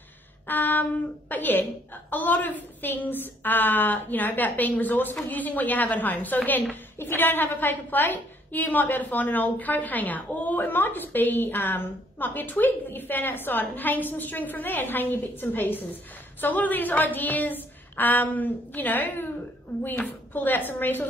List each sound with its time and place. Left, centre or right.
0.5 s a sound: left
1.3 s a woman's voice: left
10.6 s a woman's voice: left